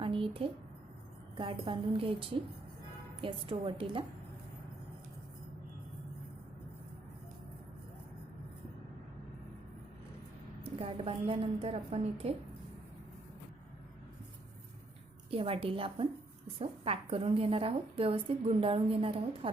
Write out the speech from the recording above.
आणि इथे गाठ बांधून घ्यायची या स्टोवटीला. गाठ बांधल्यानंतर आपण इथे या वाटीला आपण असं पॅक करून घेणार आहोत, व्यवस्थित गुंडाळून घेणार आहोत. हा.